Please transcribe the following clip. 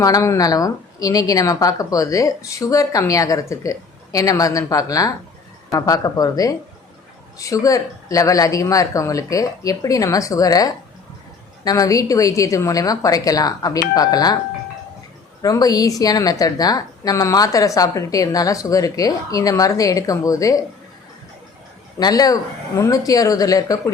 மனமும் நலமும். இன்றைக்கி நம்ம பார்க்க போகிறது சுகர் கம்மியாகிறதுக்கு என்ன மருந்துன்னு பார்க்கலாம். நம்ம பார்க்க போகிறது சுகர் லெவல் அதிகமாக இருக்கவங்களுக்கு எப்படி நம்ம சுகரை நம்ம வீட்டு வைத்தியத்தின் மூலயமா குறைக்கலாம் அப்படின்னு பார்க்கலாம். ரொம்ப ஈஸியான மெத்தட் தான். நம்ம மாத்திரை சாப்பிட்டுக்கிட்டே இருந்தாலும் சுகருக்கு இந்த மருந்தை எடுக்கும்போது நல்ல 360இல் இருக்கக்கூடிய.